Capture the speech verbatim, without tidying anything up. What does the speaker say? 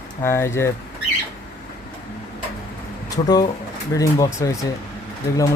এই যে ছোট ব্রিডিং বক্স রয়েছে, যেগুলো।